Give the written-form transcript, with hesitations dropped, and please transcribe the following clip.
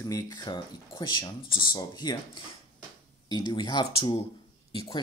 Equation to solve here. And we have two equations.